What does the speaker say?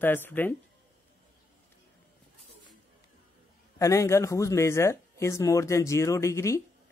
है student? An angle whose measure is more than 0 degree.